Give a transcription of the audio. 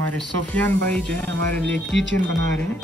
हमारे सोफियान भाई जो है हमारे लिए किचन बना रहे हैं।